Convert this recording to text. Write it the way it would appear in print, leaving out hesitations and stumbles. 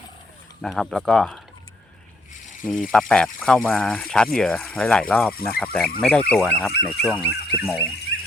นะครับ แล้วก็ มีปลาแปบเข้ามาชาร์จเหยื่อหลาย ๆ รอบนะครับ แต่ไม่ได้ตัวนะครับในช่วง 10 โมง